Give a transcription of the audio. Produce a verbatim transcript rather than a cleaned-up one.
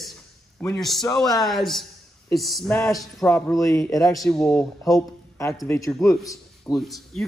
When your psoas is smashed properly, it actually will help activate your glutes. Glutes. You